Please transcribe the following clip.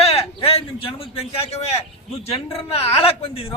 ಏ, ನಿಮ್ ಜನ್ಮಕ್ಕೆ ಬೆಂಕಿ ಹಾಕವೆ. ನೀವು ಜನರನ್ನ ಆಳಕ್ ಬಂದಿದ್ರು.